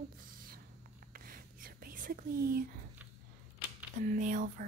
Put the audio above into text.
These are basically the male version.